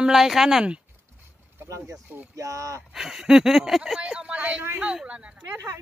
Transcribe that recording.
ำอะไรคะนั่น กำลังจะสูบยา ทำไมเอามาเลงเข้าล่ะนั่นน่ะ แม่ถ่าย